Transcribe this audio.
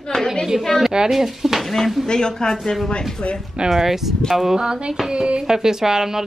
They're out here. Ma'am, they're your cards there, we're waiting for you. No worries. I will. Oh, thank you. Hopefully it's right. I'm not.